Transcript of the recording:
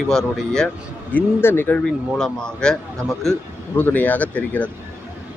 இந்த நிகழ்வின் மூலமாக நமக்கு உறுதுணையாக தெரிகிறது.